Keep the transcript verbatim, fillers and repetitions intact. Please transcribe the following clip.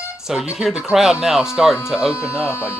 So you hear the crowd now starting to open up, I